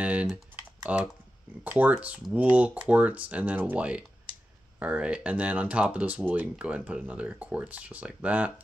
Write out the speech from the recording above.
And quartz, wool, quartz, and then a white. All right, and then on top of this wool, you can go ahead and put another quartz just like that.